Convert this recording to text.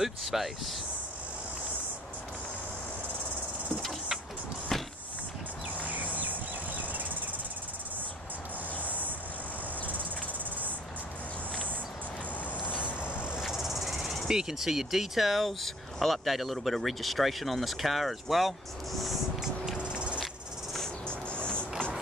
Boot space. Here you can see your details. I'll update a little bit of registration on this car as well.